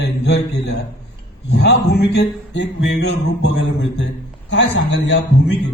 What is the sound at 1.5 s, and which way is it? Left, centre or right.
A man's voice, left.